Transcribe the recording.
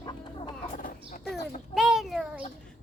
แบบตื่นเต้นเลย